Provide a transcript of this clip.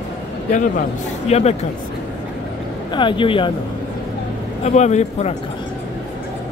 Ya nos vamos, ya me cansé. Ah, yo ya no. Voy a venir por acá.